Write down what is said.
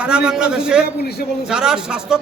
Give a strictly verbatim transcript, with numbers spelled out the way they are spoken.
সারা বাংলাদেশে যারা স্বাস্থ্য।